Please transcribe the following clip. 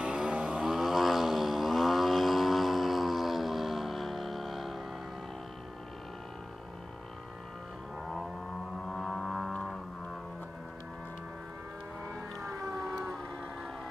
(no speech)